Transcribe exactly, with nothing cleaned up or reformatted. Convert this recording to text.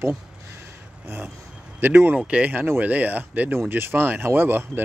Uh, they're doing okay. I know where they are. They're doing just fine. However, they're